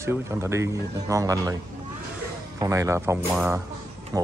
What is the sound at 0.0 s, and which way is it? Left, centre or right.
Speech, centre.